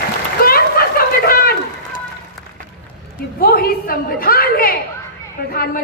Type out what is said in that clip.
कौन सा संविधान? ये वो ही संविधान है प्रधानमंत्री।